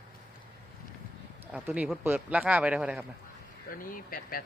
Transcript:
ตัวนี้เพิ่นเปิดราคาไปได้เท่าไหร่ครับนะ ตัวนี้88